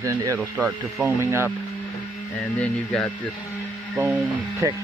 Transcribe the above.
Then it'll start to foaming up, and then you've got this foam.